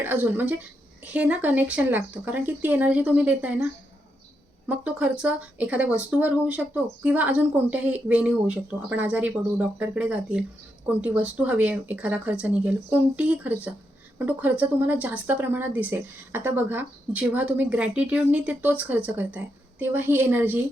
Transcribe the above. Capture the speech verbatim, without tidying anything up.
अजून म्हणजे हे ना कनेक्शन लागतं, कारण की ती एनर्जी तुम्ही देताय ना, मग तो खर्च एखाद्या वस्तूवर होऊ शकतो किंवा अजून कोणत्याही वेनी होऊ शकतो. आपण आजारी पडू, डॉक्टरकडे जातील, कोणती वस्तू हवी आहे, एखादा खर्च निघेल, कोणतीही खर्च, पण तो खर्च तुम्हाला जास्त प्रमाणात दिसेल. आता बघा, जेव्हा तुम्ही ग्रॅटिट्यूडनी ते तोच खर्च करताय तेव्हा ही एनर्जी.